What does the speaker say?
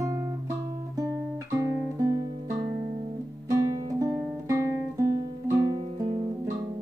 (no speech)